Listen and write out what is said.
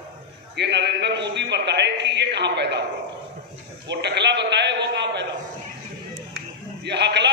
ये नरेंद्र मोदी बताए कि ये कहाँ पैदा हुआ, वो टकला बताए वो कहाँ पैदा हुआ, ये हकला।